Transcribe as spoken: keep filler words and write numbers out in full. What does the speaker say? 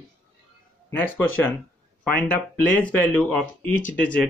Next question, find the place value of each digit.